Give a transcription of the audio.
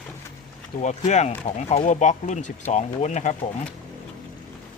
ตัวเครื่องของ power box รุ่น 12 โวลต์นะครับผม